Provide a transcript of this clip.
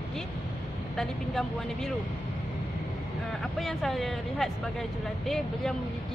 Tali pinggang berwarna biru. Apa yang saya lihat sebagai jurulatih, beliau memiliki